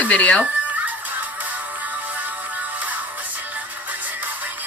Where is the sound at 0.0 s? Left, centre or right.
Left.